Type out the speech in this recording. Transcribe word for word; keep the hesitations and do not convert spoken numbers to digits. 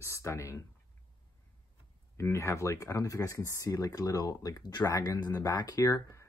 Stunning. And you have like, I don't know if you guys can see like little like dragons in the back here.